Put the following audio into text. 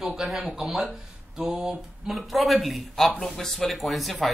Token है मुकम्मल, तो मतलब प्रोबेबली आप लोगों को इस वाले कॉइन से फायदा।